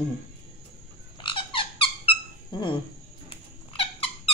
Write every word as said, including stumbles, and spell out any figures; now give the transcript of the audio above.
Mm.